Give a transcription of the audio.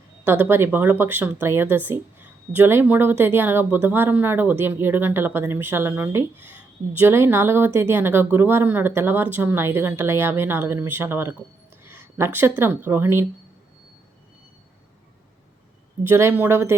తదుపరి బహుళపక్షం త్రయోదశి జూలై 3వ తేదీ అనగా బుధవారం నాడు ఉదయం 7:10 నుండి జూలై 4వ తేదీ అనగా గురువారం నాడు తెల్లవారుజామున 5:54 వరకు. నక్షత్రం రోహిణి. జూలై 3వ తేదీ.